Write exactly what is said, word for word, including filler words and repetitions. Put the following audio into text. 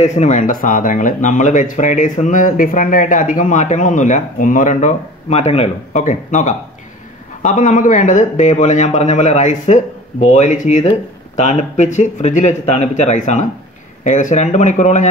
റൈസിന് വേണ്ട സാധനങ്ങൾ നമ്മൾ വെജ് ഫ്രൈഡ് റൈസിൽ നിന്ന് ഡിഫറെന്റ് ആയിട്ട് അധികം മാറ്റങ്ങളൊന്നുമില്ല, ഒന്നോ രണ്ടോ മാറ്റങ്ങളേ ഉള്ളൂ. ഓക്കെ, നോക്കാം. അപ്പം നമുക്ക് വേണ്ടത് ഇതേപോലെ ഞാൻ പറഞ്ഞ പോലെ റൈസ് ബോയിൽ ചെയ്ത് തണുപ്പിച്ച് ഫ്രിഡ്ജിൽ വെച്ച് തണുപ്പിച്ച റൈസാണ്. ഏകദേശം രണ്ട് മണിക്കൂറോളം ഞാൻ.